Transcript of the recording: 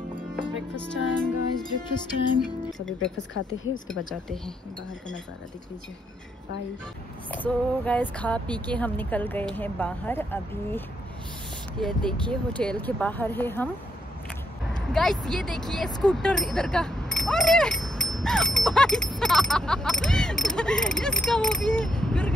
Breakfast time guys, breakfast time. सभी breakfast खाते हैं, उसके बाद जाते हैं। बाहर का नज़ारा देख लीजिए। Bye. So guys, खा पी के हम निकल गए हैं बाहर। अभी ये देखिए होटल के बाहर है हम। गाइस ये देखिए स्कूटर इधर का। अरे भाई साहब, इसका वो भी।